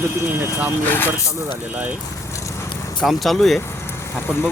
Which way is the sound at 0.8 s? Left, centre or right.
Left.